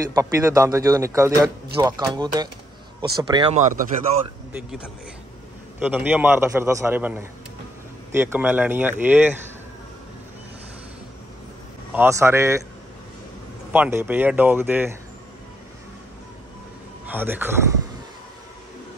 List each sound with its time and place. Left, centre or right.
0.1 s a man's voice: centre
4.5 s a man's voice: centre
11.9 s a man's voice: centre
13.7 s a man's voice: centre
17.0 s speech: centre